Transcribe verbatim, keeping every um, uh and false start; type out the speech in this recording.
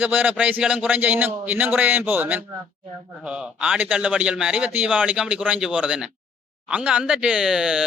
வேற பிரைஸ்களும் குறைஞ்ச இன்னும் இன்னும் குறையும் போகும். ஓ, ஆடி தள்ளுபடிகள் மாதிரி இப்ப தீபாவளிக்கும் அப்படி குறைஞ்சு போறது என்ன? அங்க அந்த.